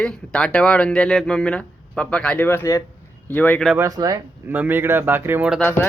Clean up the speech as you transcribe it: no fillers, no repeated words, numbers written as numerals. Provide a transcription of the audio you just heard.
ताटं वाढून दिले आहेत मम्मीनं. पप्पा खाली बसले आहेत, युवा इकडे बसलाय, मम्मी इकडे भाकरी मोडत असं.